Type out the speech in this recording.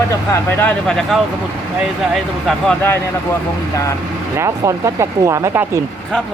ก็จะผ่านไปได้เลยกว่าจะเข้าสมุทรสาครได้เนี่ยนะกลัวคงอีกนาน แล้วคนก็จะกลัวไม่กล้ากิน ครับ